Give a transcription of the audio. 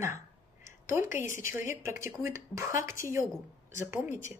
Только если человек практикует бхакти-йогу, запомните.